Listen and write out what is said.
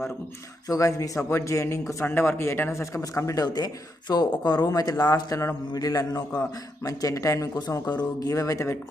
వరకు. So guys, మీరు support చేయండి. ఇంకో సండే వరకు 800 సబ్స్క్రైబర్స్ కంప్లీట్ అవుతాయి. సో ఒక రూమ్ అయితే లాస్ట్ మిడిల్ అన్న ఒక మంచి ఎంటర్టైన్మెంట్ కోసం ఒక గివ్ అయితే పెట్టుకుంటాం.